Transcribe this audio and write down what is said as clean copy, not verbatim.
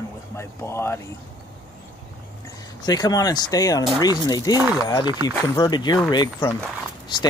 With my body. So they come on and stay on, and the reason they do that, if you've converted your rig from stay